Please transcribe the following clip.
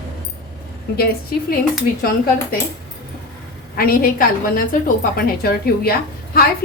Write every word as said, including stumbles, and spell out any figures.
गॅसची flame switch on करते आणि हे कालवणाचं टोप आपण ह्याच्यावर ठेवूया. हाय.